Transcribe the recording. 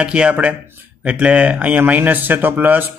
નાખીએ આપણે, એટલે અહીંયા માઇનસ છે તો પ્લસ.